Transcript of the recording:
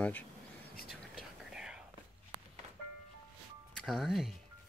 Much. These two are tuckered out. Hi.